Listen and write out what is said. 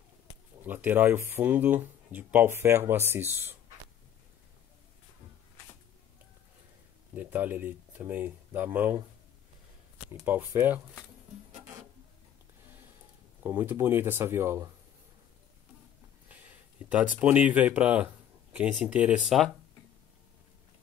Lateral e o fundo de pau-ferro maciço. Detalhe ali também da mão em pau-ferro. Ficou muito bonita essa viola. E tá disponível aí para quem se interessar.